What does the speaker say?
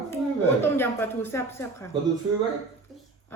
โอ้ต้มยำปลาทูแซ่บแซ่บค่ะ Wat doet vuurwerk?